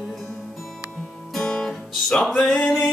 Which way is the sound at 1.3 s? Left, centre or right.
Centre.